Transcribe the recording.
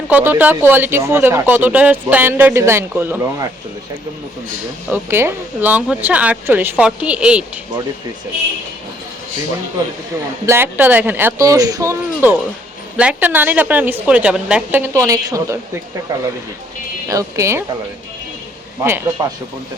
কতটা কোয়ালিটিফুল এবং কতটা স্ট্যান্ডার্ড ডিজাইন করলো। লং 48, একদম নতুন ডিজাইন। ওকে, লং হচ্ছে 48, 48। Body free size, premium কোয়ালিটিতে। ব্ল্যাকটা দেখেন এত সুন্দর। ব্ল্যাকটা না নিলে আপনারা মিস করে যাবেন, ব্ল্যাকটা কিন্তু অনেক সুন্দর। প্রত্যেকটা কালারে হিট। কালারে মাত্র 550।